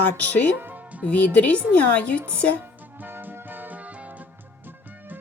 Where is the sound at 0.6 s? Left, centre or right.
Right.